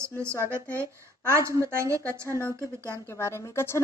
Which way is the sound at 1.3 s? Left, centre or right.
Right.